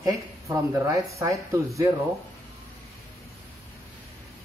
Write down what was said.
X from the right side to 0.